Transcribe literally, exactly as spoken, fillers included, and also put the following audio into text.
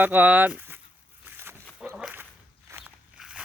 ก่อน